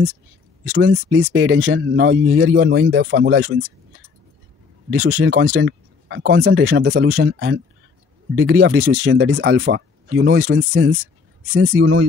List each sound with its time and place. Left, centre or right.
0.7 s speech: right
4.9 s speech: right